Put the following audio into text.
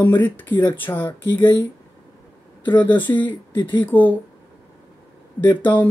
अमृत की रक्षा की गई। त्रयोदशी तिथि को देवताओं।